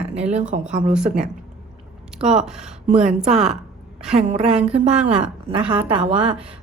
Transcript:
ในเรื่องของความรู้สึกเนี่ย ก็เหมือนจะแข็งแรงขึ้นบ้างละนะคะ แต่ว่า